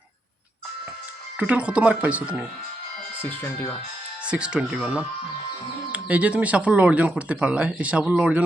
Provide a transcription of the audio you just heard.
Total কত mark পাইছো তুমি? 621। 621 না? এই যে তুমি সাফল্য অর্জন করতে পারলা, এই সাফল্য অর্জন।